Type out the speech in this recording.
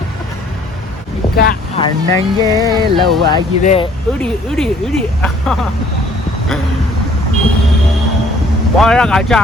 ಈಗ ಅಣ್ಣಂಗೆ ಲವ್ ಆಗಿದೆ. ಇಡಿ ಇಡಿ ಇಡಿ. ಬಾಳ.